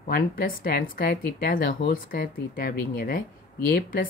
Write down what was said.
1 plus tan square theta the whole square theta அப்படிங்கிறத ஏ plus.